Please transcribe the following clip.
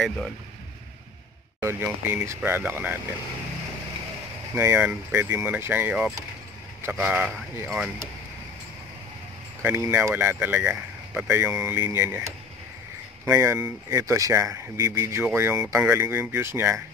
Idol, yung finished product natin. Ngayon, pwede mo na siyang i-off tsaka i-on. Kanina wala talaga, patay yung linya niya. Ngayon, ito siya. Bibidyo ko yung tanggalin ko yung fuse niya.